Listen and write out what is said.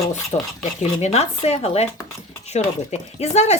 Просто як ілюмінація, але що робити? І зараз.